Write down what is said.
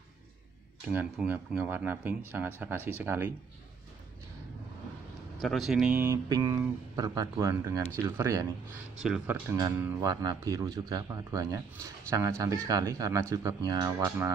Dengan bunga-bunga warna pink, sangat serasi sekali. Terus ini pink perpaduan dengan silver ya nih, silver dengan warna biru juga paduannya, sangat cantik sekali karena jilbabnya warna